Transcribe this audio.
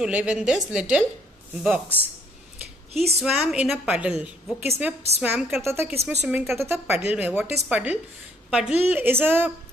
To live in this little box. He swam in a puddle. वो किस में swam करता था, किस में स्विमिंग करता था? पडल में। What is puddle? Puddle is a